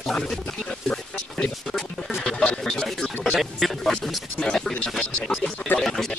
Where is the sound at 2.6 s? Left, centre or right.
Centre.